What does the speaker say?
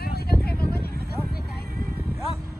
Yep.